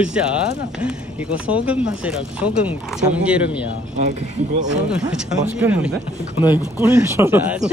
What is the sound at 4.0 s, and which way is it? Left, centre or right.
Speech, right.